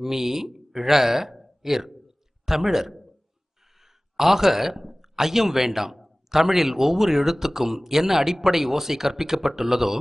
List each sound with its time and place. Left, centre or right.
0.0 s speech: centre
4.2 s speech: centre